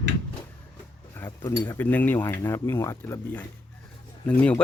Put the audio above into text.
นะครับตัวนี้ครับเป็น1 นิ้วให้นะครับมีหัวอัดจระบีให้1 นิ้ว